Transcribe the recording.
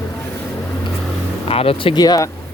আর হচ্ছে গিয়া।